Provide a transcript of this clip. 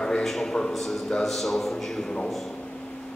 Recreational purposes does so for juveniles.